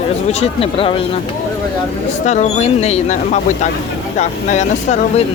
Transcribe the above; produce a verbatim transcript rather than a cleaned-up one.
Звучить неправильно. Старовинний, на- мабуть, так. Так, мабуть, старовинний.